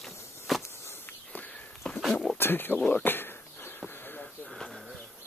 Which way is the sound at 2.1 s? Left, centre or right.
Centre.